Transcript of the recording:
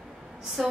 So